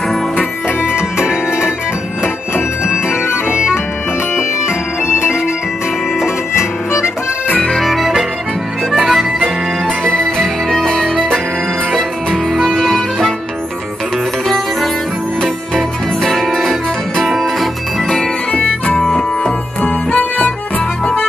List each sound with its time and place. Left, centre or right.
0.8 s music: centre
4.4 s bagpipes: centre
6.1 s harmonica: centre
7.8 s accordion: centre
9.0 s music: centre
10.1 s music: centre
11.9 s music: centre
15.4 s music: centre
18.5 s music: left
19.8 s music: left